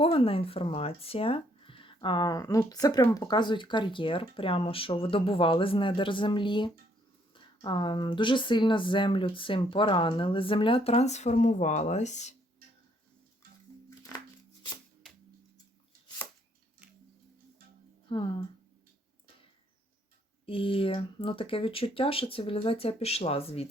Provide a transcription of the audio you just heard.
Інформація. Ну, це прямо показують кар'єр, прямо що видобували з недр землі. Дуже сильно землю цим поранили. Земля трансформувалась. І, ну, таке відчуття, що цивілізація пішла звідси.